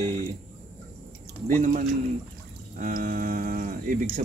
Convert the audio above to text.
Hindi naman ibig sabihin.